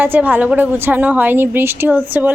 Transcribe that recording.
আছে, ভালো করে গুছানো হয়নি, বৃষ্টি হচ্ছে বলে।